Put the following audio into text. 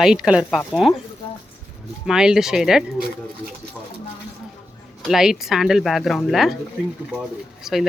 Light colour பார்ப்போம். Mild shaded light sandal பேக்ரவுண்டில். So இந்த